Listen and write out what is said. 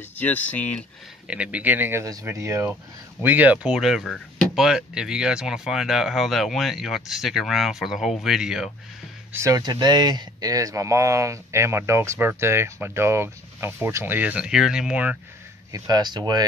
Just seen in the beginning of this video, we got pulled over. But if you guys want to find out how that went, you'll have to stick around for the whole video. So today is my mom and my dog's birthday. My dog unfortunately isn't here anymore. He passed away.